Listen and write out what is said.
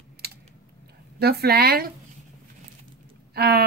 The flag.